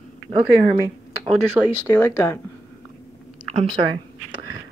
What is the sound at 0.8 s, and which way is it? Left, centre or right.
Speech, centre.